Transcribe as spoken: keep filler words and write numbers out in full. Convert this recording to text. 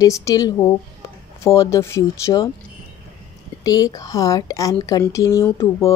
Is still hope for the future. Take heart and continue to work.